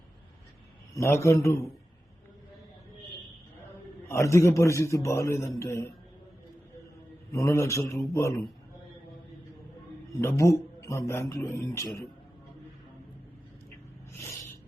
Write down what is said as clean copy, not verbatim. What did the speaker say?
నాకంటూ ఆర్థిక పరిస్థితి బాగాలేదంటే 2 లక్షల రూపాయలు డబ్బు నా బ్యాంకులో వేయించారు.